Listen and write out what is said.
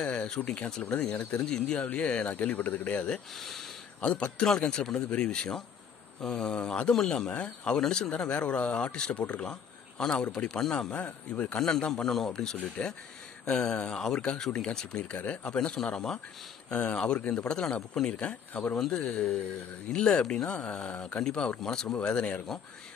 Shooting cancel பண்ணது எனக்கு தெரிஞ்சு இந்தியாவிலேயே நான் கேள்விப்பட்டது கிடையாது. அது 10 நாள் கேன்சல் பண்ணது பெரிய விஷயம். அதுவும் இல்லாமல் அவர் நினச்சிருந்தாரா வேற ஒரு ஆர்டிஸ்ட்டை போட்டிருக்கலாம். ஆனால் அவர் படி பண்ணாமல் இவர் கண்ணன் தான் பண்ணணும் அப்படின்னு சொல்லிட்டு அவருக்காக ஷூட்டிங் கேன்சல் பண்ணியிருக்காரு. அப்போ என்ன சொன்னாராமா, அவருக்கு இந்த படத்தில் நான் புக் பண்ணியிருக்கேன், அவர் வந்து இல்லை அப்படின்னா கண்டிப்பாக அவருக்கு மனசு ரொம்ப வேதனையாக இருக்கும்.